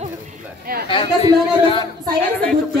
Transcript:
RT 9 RW saya sebut.